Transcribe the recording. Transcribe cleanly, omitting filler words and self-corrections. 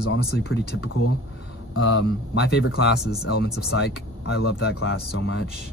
Is honestly pretty typical. My favorite class is Elements of Psych. I love that class so much.